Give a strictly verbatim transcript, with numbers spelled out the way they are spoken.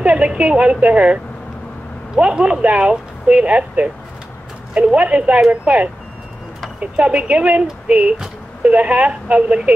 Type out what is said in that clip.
Said the king unto her, What wilt thou, Queen Esther? And what is thy request? It shall be given thee to the half of the kingdom.